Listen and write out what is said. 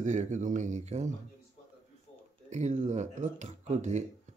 Vedere domenica l'attacco di